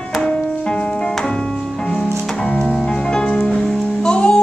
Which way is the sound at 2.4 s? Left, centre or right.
Centre.